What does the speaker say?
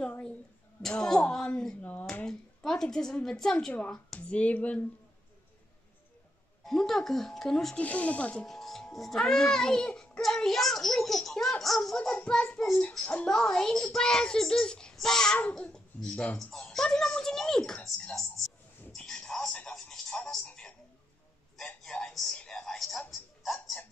9. Doamne! 9. Poate că trebuie să învățăm ceva. 7. Nu dacă, că nu știi pâine, poate. Ai, că eu, uite, eu am vrut să pas pe noi, după aia s-a dus, după aia am... Da. Poate n-am auzit nimic. Die Straße darf nicht verlassen werden. Wenn ihr ein Ziel erreicht habt, dann tippt.